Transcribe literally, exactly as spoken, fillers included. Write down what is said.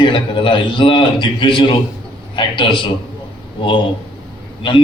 ಹೇಳಕ್ಕಾಗಲ್ಲ, ಎಲ್ಲ ದಿಗ್ಗಜರು ಆ್ಯಕ್ಟರ್ಸು. ನನ್ನ.